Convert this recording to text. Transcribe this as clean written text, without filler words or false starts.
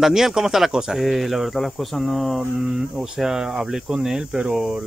Daniel, ¿cómo está la cosa? La verdad las cosas no, o sea, hablé con él, pero